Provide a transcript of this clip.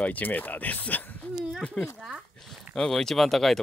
は1メーターです。何が？この一番高いと。